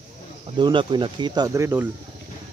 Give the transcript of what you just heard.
Aduna ko'y nakita diri, dol.